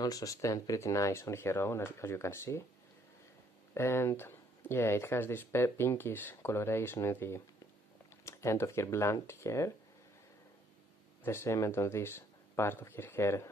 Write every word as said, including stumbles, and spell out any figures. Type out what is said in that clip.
Also stand pretty nice on her own, as, as you can see. And yeah, it has this pinkish coloration in the end of her blonde hair, the same and on this part of her hair.